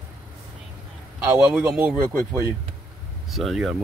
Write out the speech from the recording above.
All right, well, we're gonna move real quick for you. So you gotta move.